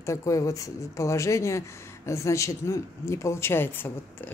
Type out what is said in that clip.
Такое вот положение, значит, ну, не получается вот.